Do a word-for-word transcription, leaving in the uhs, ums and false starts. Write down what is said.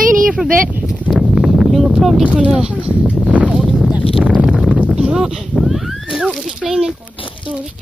In here for a bit, and then we're probably gonna. I'm not. I'm not just playing in.